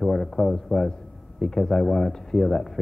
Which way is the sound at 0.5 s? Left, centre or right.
Centre.